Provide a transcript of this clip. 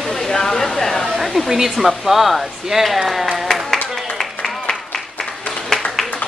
I think we need some applause. Yeah.